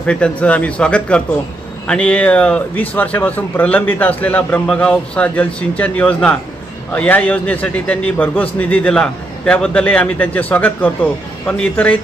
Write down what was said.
त्यांचं आम्ही स्वागत करतो. आणि 20 वर्षापासून प्रलंबित असलेला ब्रह्मगाव उपसा जलसिंचन योजना, या योजनेसाठी त्यांनी भरघोस निधी दिला, त्याबद्दलही आम्ही त्यांचे स्वागत करतो. पण इतरही.